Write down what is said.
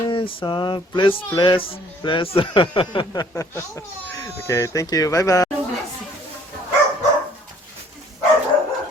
Handsome. Bless, bless, bless. Okay, thank you. Bye bye.